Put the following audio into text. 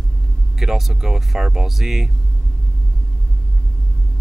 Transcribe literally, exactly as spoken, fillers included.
You could also go with Fireball Z.